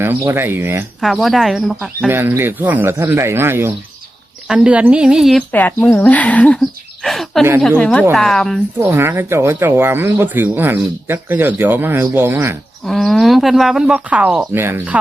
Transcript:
บ่ได้แหม ค่ะบ่ได้แมันบ่ค่ะ แม่นเลขช่วงละท่านใดมาอยู่ อันเดือนนี้มี28มื้อ เพิ่นอยากให้มาตาม โทรหาเขาเจ้าเขาเจ้าว่ามันบ่ถือว่าหั่นจักเขาเจ้าเดี๋ยวมาให้บ่มา เพิ่นว่ามันบ่เข้า แม่น